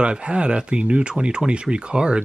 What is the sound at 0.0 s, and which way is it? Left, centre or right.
Speech, right.